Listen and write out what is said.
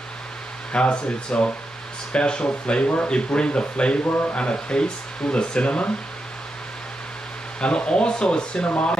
Has its special flavor. It brings the flavor and the taste to the cinnamon. And also cinnamon.